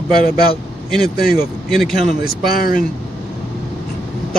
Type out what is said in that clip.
About anything of any kind of inspiring.